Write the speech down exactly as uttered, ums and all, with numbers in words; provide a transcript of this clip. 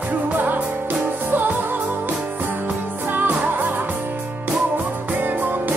は嘘つきさ。とても。